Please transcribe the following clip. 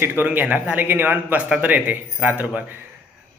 Set करून घेणार. झालं की निवांत बसता तर येते रात्रभर.